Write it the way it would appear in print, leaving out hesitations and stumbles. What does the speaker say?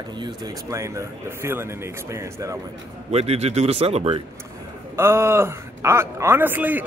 I can use to explain the feeling and the experience that I went through. What did you do to celebrate? Honestly,